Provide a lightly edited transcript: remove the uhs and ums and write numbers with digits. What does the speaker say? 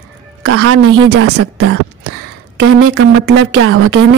कहा नहीं जा सकता। कहने का मतलब क्या हुआ? कहने